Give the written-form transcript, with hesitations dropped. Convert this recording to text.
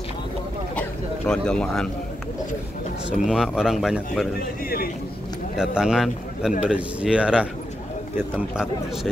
Radhiyallahu anhu. Semua orang banyak berdatangan dan berziarah ke tempat.